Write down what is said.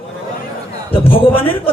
তো ভগবানের।